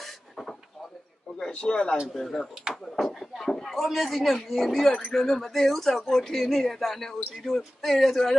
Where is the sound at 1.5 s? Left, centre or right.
Left.